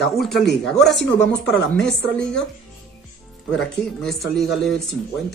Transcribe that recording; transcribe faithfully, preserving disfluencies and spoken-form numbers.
Da Ultra Liga. Agora sí nos vamos para la Mestra Liga. A ver aquí, Mestra Liga level cincuenta.